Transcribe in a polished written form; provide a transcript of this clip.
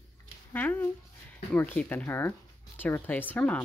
Hi. And we're keeping her to replace her mama.